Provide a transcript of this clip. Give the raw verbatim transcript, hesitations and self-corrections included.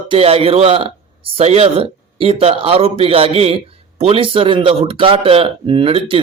ಪತ್ತೆಯಾಗಿರುವ ಸೈಯದ್ ಈತ ಆರೋಪಿಗಾಗಿ ಪೊಲೀಸರಿಂದ ಹುಡುಕಾಟ ನಡೆಯುತ್ತಿದೆ.